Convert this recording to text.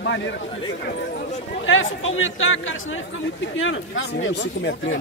É só pra aumentar, cara, senão vai ficar muito pequeno. Sim, 5 metros.